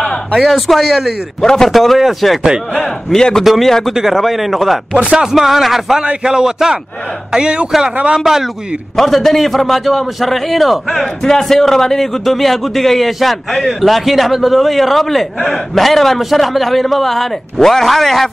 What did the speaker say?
Ayaa isku hayaa la yidhi. War afarta odayaad sheegtay miyaa guddoomiyaha guddiga raba inay noqdaan? War saas ma ahana, xarfaan ay kala wataan ayay u kala rabaan baa lagu yidhi. Horta Deni iyo Farmaajo waa musharaxiinoo sidaasay u rabaan inay guddoomiyaha guddiga yeeshaan, laakiin Axmed Madoobe iyo Rooble maxay rabaan? Musharax madaxweyne maba ahaane. War xalay.